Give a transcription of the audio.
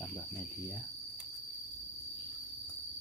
Tambah media.